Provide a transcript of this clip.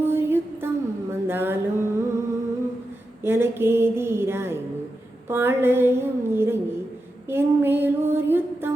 யுத்தம் வந்தாலும் எனக்கு எதிராய் பாளையம் இறங்கி என் மேல் ஓர் யுத்தம்.